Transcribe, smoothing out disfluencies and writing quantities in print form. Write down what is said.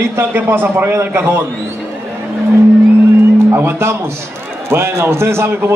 ¿Qué pasa por allá en el cajón? Aguantamos. Bueno, ustedes saben cómo.